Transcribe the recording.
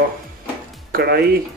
कढ़ाई।